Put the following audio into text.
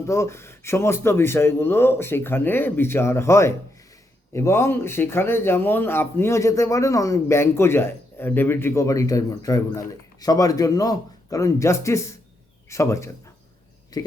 সমস্ত বিষয়গুলো সেখানে বিচার হয়। এবং সেখানে যেমন আপনিও যেতে পারেন, অনেক ব্যাংকও যায় ডেবিট রিকভারি ট্রাইব্যুনালে, সবার জন্য, কারণ জাস্টিস সবার জন্য। ঠিক।